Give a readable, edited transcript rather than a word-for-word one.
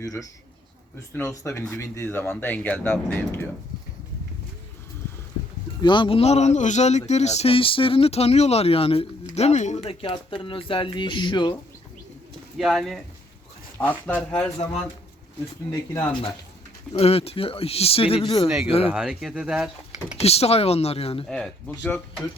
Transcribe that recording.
Yürür. Üstüne usta binici bindiği zaman da engelde atlayabiliyor. Yani bunların özellikleri seyislerini tanıyorlar yani. Değil mi? Buradaki atların özelliği şu. Yani atlar her zaman üstündekini anlar. Evet, hissedebiliyor. Binicisine göre hareket eder. Hisli hayvanlar yani. Evet, bu Göktürk.